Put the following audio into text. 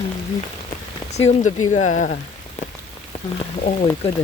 지금도 비가 오고 있거든요.